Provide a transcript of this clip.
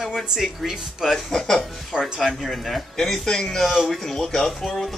I wouldn't say grief, but hard time here and there. Anything we can look out for with the